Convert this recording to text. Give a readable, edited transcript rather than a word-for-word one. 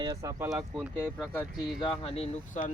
या सापाला कोणत्याही प्रकारची इजा आणि नुकसान.